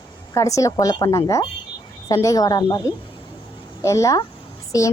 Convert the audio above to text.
கடைசியில் கொலை பண்ணாங்க. சந்தேகம் வராத மாதிரி எல்லாம் சேம்.